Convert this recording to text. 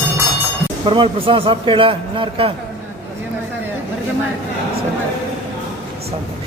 பெருமாள் பிரசாதம் சாப்பிட்டேளா? என்ன இருக்கா? சந்தோஷம்.